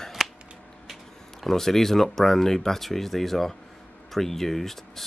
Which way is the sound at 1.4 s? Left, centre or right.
Centre.